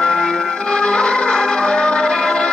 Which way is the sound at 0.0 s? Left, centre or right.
Centre.